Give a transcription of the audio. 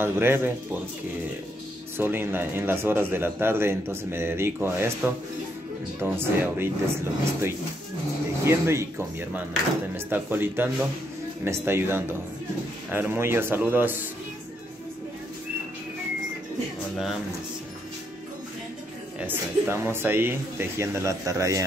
Más breve porque solo en las horas de la tarde, entonces me dedico a esto. Entonces ahorita es lo que estoy tejiendo y con mi hermano este me está colitando, me está ayudando. A ver, Muyo, saludos. Hola. Eso, estamos ahí tejiendo la atarraya.